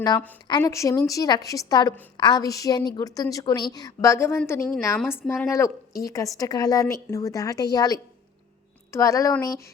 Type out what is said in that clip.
ఆయన క్షమించి రక్షిస్తాడు. ఆ విషయాన్ని గుర్తుంచుకుని భగవంతుని నామస్మరణలో ఈ కష్టకాలాన్ని నువ్వు దాటేయాలి. త్వరలోనే.